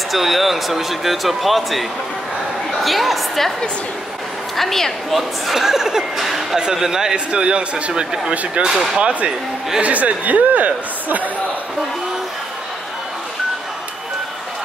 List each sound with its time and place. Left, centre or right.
0.1 s a woman's voice: centre
4.6 s a woman's voice: centre
5.1 s a man's voice: centre; by 11.2 s right